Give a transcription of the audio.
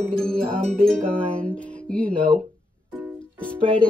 I'm big on, you know, spreading.